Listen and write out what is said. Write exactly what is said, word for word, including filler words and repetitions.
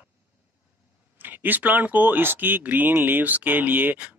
इस प्लांट को इसकी ग्रीन लीव्स के लिए।